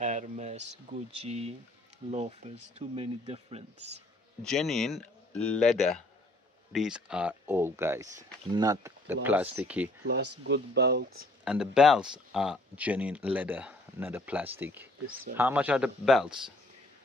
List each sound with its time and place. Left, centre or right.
0.0 s speech: right
4.4 s speech: centre
10.4 s speech: right
11.4 s speech: centre